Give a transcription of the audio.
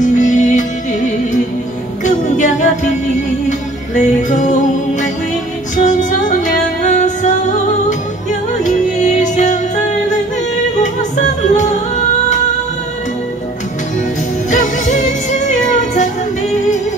今也别离共你双手两手，友谊相在你我心内。今天只有暂别。